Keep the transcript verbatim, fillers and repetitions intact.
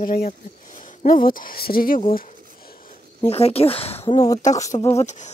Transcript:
Вероятно. Ну вот, среди гор. Никаких, ну вот так, чтобы вот.